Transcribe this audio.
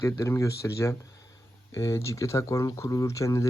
Cikletlerimi göstereceğim. Ciklet akvaryumu kurulurken neler